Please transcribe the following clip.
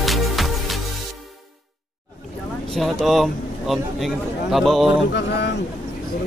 Sehat Om, Om, tabah Om.